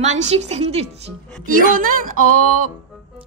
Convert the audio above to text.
대만식 샌드위치. 이거는.